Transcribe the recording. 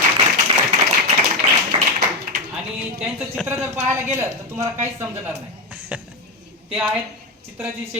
आणि त्यांचं चित्र जर पाहायला गेलं तर तुम्हाला काहीच समजणार नाही. ते आहेत चित्राजी.